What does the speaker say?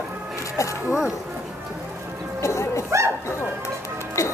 That is so cool.